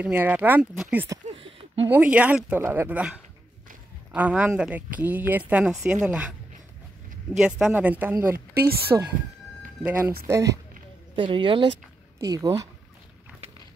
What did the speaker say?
Irme agarrando porque está muy alto, la verdad. Ándale, aquí ya están haciendo ya están aventando el piso. Vean ustedes. Pero yo les digo.